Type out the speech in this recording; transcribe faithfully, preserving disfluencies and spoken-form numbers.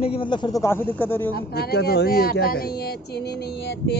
की मतलब फिर तो काफ़ी दिक्कत हो रही होगी। दिक्कत हो रही है, क्या करें? नहीं है, चीनी नहीं है, तेल।